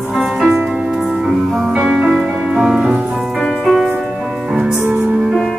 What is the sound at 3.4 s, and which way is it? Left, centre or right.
Music, centre.